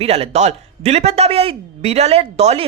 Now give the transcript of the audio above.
বিড়ালের দল। দিলীপের দাবি, এই বিড়ালের দলই।